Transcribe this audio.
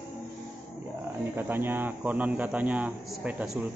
Ya, ini katanya, konon katanya sepeda sultan.